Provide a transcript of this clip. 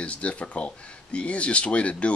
Is difficult. The easiest way to do